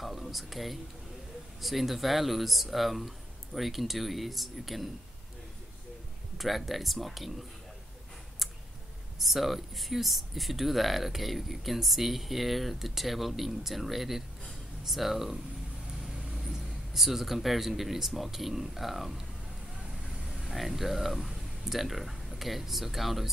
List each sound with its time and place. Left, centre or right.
0.0 s speech: centre
6.3 s speech: centre
8.4 s clicking: centre
9.2 s speech: centre
19.8 s vehicle: centre
20.3 s speech: centre